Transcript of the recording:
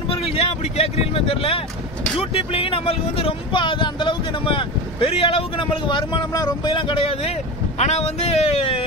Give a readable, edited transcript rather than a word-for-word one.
நண்பர்கள் ஏன் அப்படி கேட்குறீங்கன்னு தெரியல. யூடியூப்லேயும் நம்மளுக்கு வந்து ரொம்ப அது அந்த அளவுக்கு நம்ம பெரிய அளவுக்கு நம்மளுக்கு வருமானம்லாம் ரொம்ப எல்லாம் கிடையாது. ஆனால் வந்து